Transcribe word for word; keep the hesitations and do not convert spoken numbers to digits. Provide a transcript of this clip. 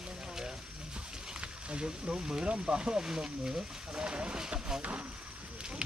យើងដូរមើលដល់បើអត់មើលឥឡូវ។